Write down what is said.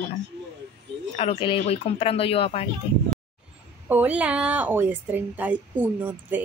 A lo que le voy comprando yo aparte. Hola, hoy es 31 de